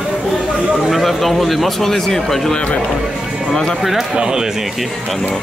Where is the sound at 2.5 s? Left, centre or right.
Left.